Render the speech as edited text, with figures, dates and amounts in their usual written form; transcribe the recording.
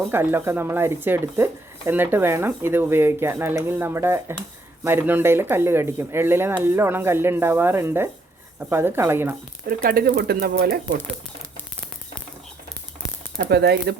കല്ലൊക്കെ നമ്മൾ അരിച്ചെടുത്ത് എന്നിട്ട് വേണം ഇത് ഉപയോഗിക്കാൻ. അല്ലെങ്കിൽ നമ്മുടെ മരുന്നുണ്ടയിൽ കല്ല് കടിക്കും. എള്ളിൽ നല്ലോണം കല്ലുണ്ടാവാറുണ്ട്. അപ്പോൾ അത് കളയണം. ഒരു കടുക് പൊട്ടുന്ന പോലെ പൊട്ടും. അപ്പോൾ അതാ ഇത്.